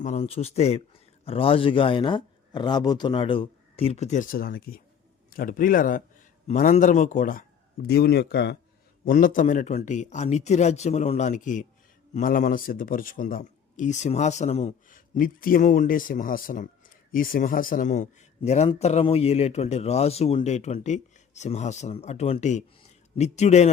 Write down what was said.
మనం చూస్తే రాజుగా ఆయన రాబోతున్నాడు తీర్పు తీర్చడానికి. కాబట్టి ప్రియులారా, మనందరము కూడా దేవుని యొక్క ఉన్నతమైనటువంటి ఆ నిత్యరాజ్యములో ఉండడానికి మళ్ళీ మనం సిద్ధపరచుకుందాం. ఈ సింహాసనము నిత్యము ఉండే సింహాసనం. ఈ సింహాసనము నిరంతరము ఏలేటువంటి రాజు ఉండేటువంటి సింహాసనం. అటువంటి నిత్యుడైన.